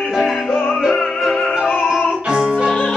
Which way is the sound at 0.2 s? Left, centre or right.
Centre.